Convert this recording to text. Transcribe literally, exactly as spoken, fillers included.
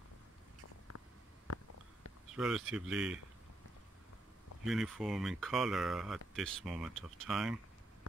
It's relatively uniform in color at this moment of time.